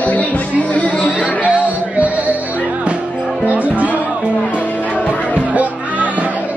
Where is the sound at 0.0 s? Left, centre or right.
Left.